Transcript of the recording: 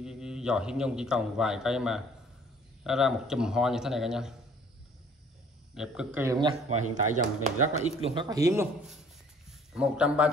Giò hiến nhung chỉ còn vài cây mà nó ra một chùm hoa như thế này cả nhà, đẹp cực kỳ luôn nha. Và hiện tại dòng này rất là ít luôn, rất là hiếm luôn. 130.